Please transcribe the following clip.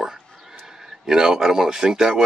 You know, I don't want to think that way.